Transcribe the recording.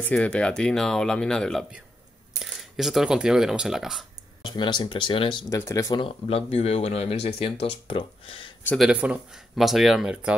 De pegatina o lámina de Blackview. Y eso es todo el contenido que tenemos en la caja. Las primeras impresiones del teléfono Blackview BV9600 Pro. Este teléfono va a salir al mercado.